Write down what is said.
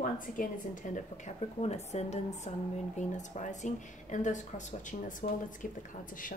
Once again, is intended for Capricorn, Ascendant, Sun, Moon, Venus, Rising, and those cross-watching as well. Let's give the cards a shuffle.